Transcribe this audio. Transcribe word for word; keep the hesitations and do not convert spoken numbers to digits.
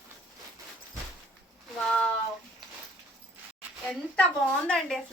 Wow, ఎంత బాగుందండి అసలు.